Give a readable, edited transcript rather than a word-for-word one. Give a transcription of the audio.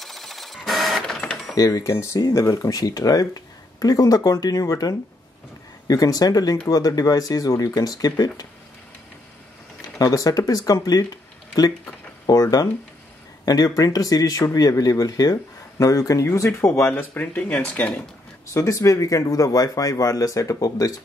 Here we can see the welcome sheet arrived. Click on the continue button. You can send a link to other devices or you can skip it. Now the setup is complete. Click all done and your printer series should be available here. Now you can use it for wireless printing and scanning. So this way we can do the Wi-Fi wireless setup of this.